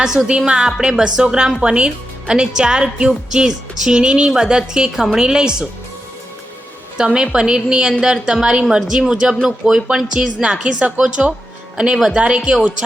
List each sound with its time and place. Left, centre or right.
0.0 s speech: centre
6.9 s speech: centre
9.3 s speech: centre